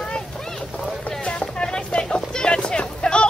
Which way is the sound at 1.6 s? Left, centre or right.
Left.